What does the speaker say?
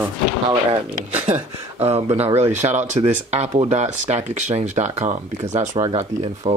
Holler at me. But not really. Shout out to this apple.stackexchange.com because that's where I got the info